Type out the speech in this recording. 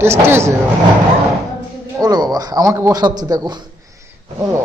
Tasty হয়েছে। ওরে বাবা, আমাকে বসাচ্ছে দেখো। ওরে।